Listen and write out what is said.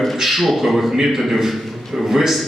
Шокових методів.